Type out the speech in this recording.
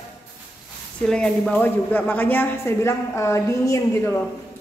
Ceiling yang di bawah juga, makanya saya bilang dingin gitu loh.